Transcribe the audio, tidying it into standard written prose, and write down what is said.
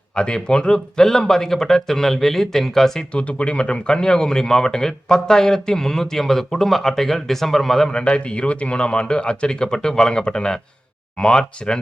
அதே போன்று வெள்ளம் பாதிக்கப்பட்ட திருநெல்வேலி, தென்காசி, தூத்துக்குடி மற்றும் கன்னியாகுமரி மாவட்டங்களில் 10,380 குடும்ப அட்டைகள் டிசம்பர் மாதம் 2023ஆம் ஆண்டு அச்சடிக்கப்பட்டு வழங்கப்பட்டன. மார்ச்